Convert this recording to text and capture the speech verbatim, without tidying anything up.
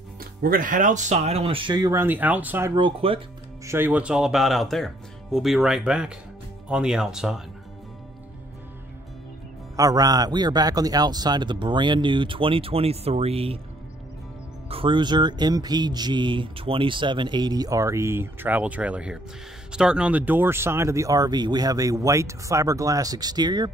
We're gonna head outside. I wanna show you around the outside real quick, show you what it's all about out there. We'll be right back on the outside. All right, we are back on the outside of the brand new twenty twenty-three Cruiser M P G twenty-seven eighty R E travel trailer here. Starting on the door side of the R V, we have a white fiberglass exterior.